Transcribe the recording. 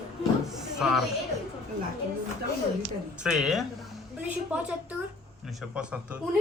SAARC. 3। 1975। 1975।